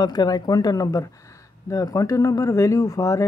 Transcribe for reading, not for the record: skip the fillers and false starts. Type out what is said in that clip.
बात कर रहा है quantum number. The quantum number value for.